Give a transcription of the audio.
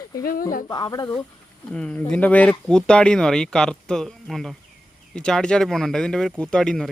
അവിടെ. ഇതിന്റെ പേര് കൂത്താടി എന്ന് പറയും. ഈ കറുത്തത് ഉണ്ടോ, ഈ ചാടി ചാടി പോണുണ്ട്, ഇതിന്റെ പേര് കൂത്താടി എന്ന് പറയും.